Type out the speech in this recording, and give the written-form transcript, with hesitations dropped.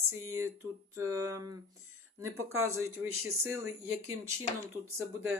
Тут не показують вищі сили, яким чином тут це буде.